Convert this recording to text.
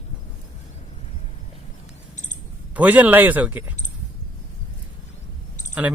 ભોજન લાવ્યું છે કે. અને.